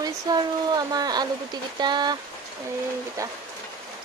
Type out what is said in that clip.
কৰিছোঁ আৰু আমাৰ আলুগুটিকেইটা এইকেইটা।